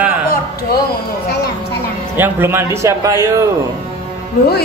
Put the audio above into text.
Podo ngono. Salam, salam. Yang belum mandi siapa yuk? Lho.